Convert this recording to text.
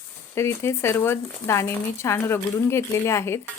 तर इथे सर्व दाणे मी छान रगडून घेतलेले आहेत.